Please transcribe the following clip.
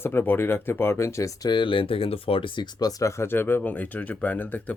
আপনার বডি রাখতে পারবেন, চেস্টে লেন্থে কিন্তু 46+ রাখা যাবে। এবং এটার যে প্যানেল দেখতে